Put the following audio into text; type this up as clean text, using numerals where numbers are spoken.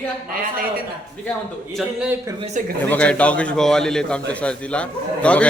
नाही, आता येते ना. मी काय म्हणतो, चलने फिरने से. हे बघा, डॉगेश भाऊ आलेले आहेत आमच्या साथीला. डॉगेश.